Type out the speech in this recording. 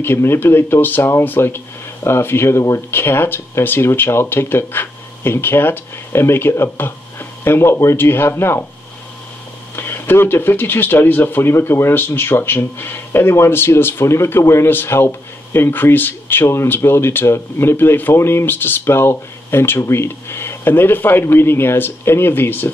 You can manipulate those sounds, like if you hear the word cat, I say to a child, take the k in cat and make it a b. And what word do you have now? They looked at 52 studies of phonemic awareness instruction, and they wanted to see does phonemic awareness help increase children's ability to manipulate phonemes, to spell, and to read. And they defined reading as any of these.